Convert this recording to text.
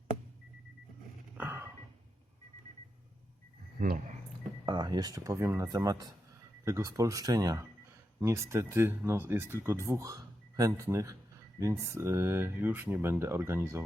No, a jeszcze powiem na temat tego spolszczenia. Niestety, no, jest tylko dwóch chętnych, więc już nie będę organizował.